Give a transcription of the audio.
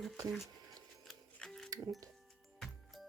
Руки. От.